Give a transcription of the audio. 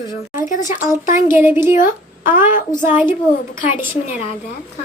Arkadaşlar alttan gelebiliyor. Aa, uzaylı bu. Bu kardeşimin herhalde.